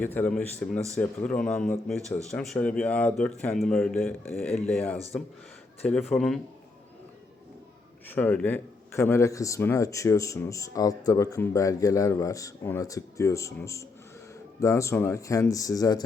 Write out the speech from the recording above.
Tarama işlemi nasıl yapılır onu anlatmaya çalışacağım. Şöyle bir A4 kendim öyle elle yazdım. Telefonun şöyle kamera kısmını açıyorsunuz. Altta bakın belgeler var. Ona tıklıyorsunuz. Daha sonra kendisi zaten